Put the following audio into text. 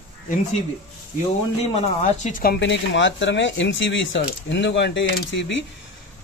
MCB only మన ఆర్చిచ్ కంపెనీకి మాత్రమే ఎంసీబీ ఇస్తాడు. ఎందుకంటే ఎంసీబీ.